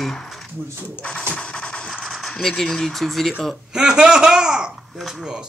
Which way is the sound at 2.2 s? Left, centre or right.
Centre.